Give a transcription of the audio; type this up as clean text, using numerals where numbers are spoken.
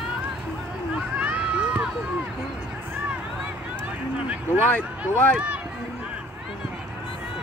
Go wide, go wide.